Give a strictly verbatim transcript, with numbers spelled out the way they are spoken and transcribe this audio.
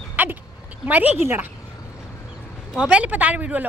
അടി മര്യാദക്കില്ലടാ. മൊബൈൽ ഇപ്പൊ താഴെ വീഴുവല്ലോ.